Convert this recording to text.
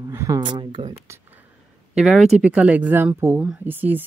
Oh my God. A very typical example. You see,